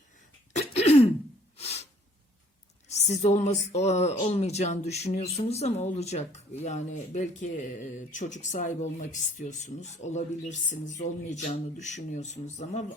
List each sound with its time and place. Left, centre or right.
0.5 s cough: left
1.5 s snort: left
2.9 s speech: left
12.1 s speech: left